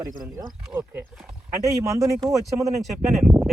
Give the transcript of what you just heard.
ఇక్కడ ఉంది కదా. ఓకే. అంటే ఈ మందు నీకు వచ్చే ముందు నేను చెప్పాను నేను.